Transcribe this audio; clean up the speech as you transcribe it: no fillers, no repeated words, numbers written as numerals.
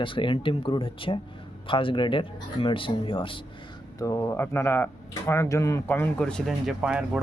আজকে antim crude হচ্ছে first গ্রেডের মেডিসিন ভিউয়ার্স। তো আপনারা অনেকজন কমেন্ট করেছিলেন যে পায়ের গোড়া।